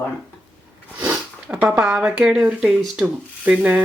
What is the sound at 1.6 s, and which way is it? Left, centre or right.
Speech, centre.